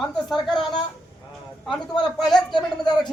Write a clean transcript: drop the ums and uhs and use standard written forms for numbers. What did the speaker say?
आमचं सरकार आणा, आम्ही तुम्हाला पहिल्याच कॅबिनेटमध्ये आरक्षण.